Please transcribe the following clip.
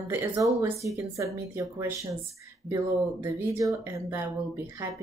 As always, you can submit your questions below the video and I will be happy.